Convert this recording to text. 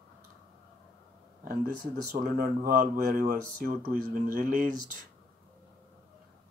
And this is the solenoid valve where your CO2 is being released.